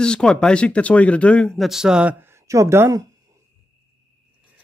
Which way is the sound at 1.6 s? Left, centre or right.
Centre.